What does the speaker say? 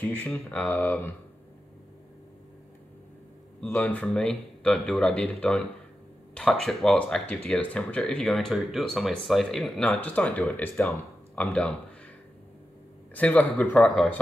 Learn from me. Don't do what I did. Don't touch it while it's active to get its temperature. If you're going to, do it somewhere safe. Even no, just don't do it. It's dumb. I'm dumb. Seems like a good product though. So